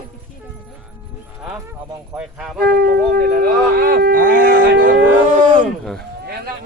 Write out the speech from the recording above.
เอามองคอยขามาลุกมาโฮมนี่แหละเนาะ